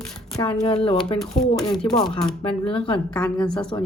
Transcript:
การเงินหรือว่าเป็นคู่อย่างที่บอกค่ะมันเป็นเรื่องของการเงินซะส่วน